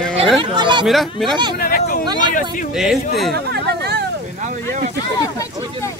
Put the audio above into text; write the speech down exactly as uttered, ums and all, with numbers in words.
Mira, mira. Una vez con un hoyo así. Este. Venado lleva.